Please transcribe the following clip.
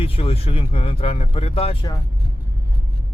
Свідчили, що вімкнена нейтральна передача.